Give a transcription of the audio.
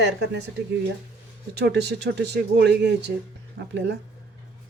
तयार करण्यासाठी घेऊया. छोटेसे छोटेसे गोळे घ्यायचे आपल्याला.